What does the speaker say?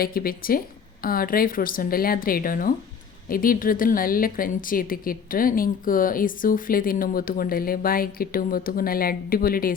ಬೆಚ್ಚಿ dry fruits ಉಂಡಲ್ಲಿ ಅದ್ರ ಇಡೋನು. ಇದು ಇಡ್ರದ್ದು നല്ല ക്രഞ്ചി ചെയ്തിക്കിട്ട് നിങ്ങൾക്ക് ഈ സൂഫ്ലെ തിന്നുമ്പോത്തുകൊണ്ടല്ലേ ಬಾಯಿಗೆ കിട്ടുമ്പോത്തുക്കും നല്ല അടിപൊളി.